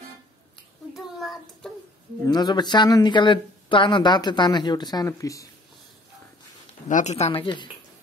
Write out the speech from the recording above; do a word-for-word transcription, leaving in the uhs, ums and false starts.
नजब सानो निकालेर ताना, दाँतले ताना, एउटा सानो पिस दाँतले ताना के।